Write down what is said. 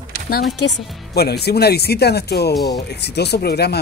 Nada más que eso. Bueno, hicimos una visita a nuestro exitoso programa.